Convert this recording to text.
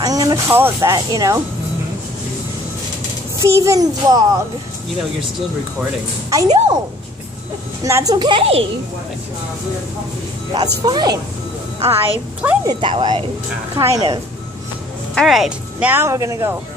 I'm gonna call it that, you know. Feven vlog. You know, you're still recording. I know. And that's okay. That's fine. I planned it that way. Kind of. All right, now we're gonna go.